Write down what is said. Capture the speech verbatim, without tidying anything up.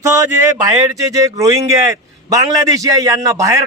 इथं जे बाहेरचे जे रोहिंगे आहेत, बांगलादेशी आहे, यांना बाहेर.